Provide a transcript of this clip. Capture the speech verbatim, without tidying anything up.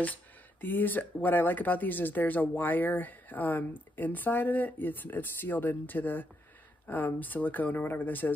These, what I like about these is there's a wire um, inside of it. It's, it's sealed into the um, silicone or whatever this is.